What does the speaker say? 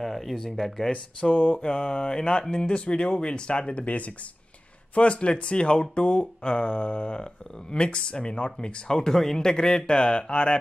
using that, guys. So in this video, we'll start with the basics. First, let's see how to how to integrate